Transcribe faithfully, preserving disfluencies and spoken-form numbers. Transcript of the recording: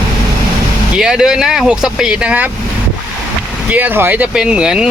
เกียร์เดินหน้า หก speed นะครับ เกียร์ถอยจะเป็นเหมือน